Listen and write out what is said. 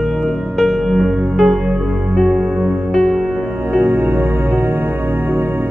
(no speech)